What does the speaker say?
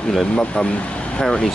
You know, apparently.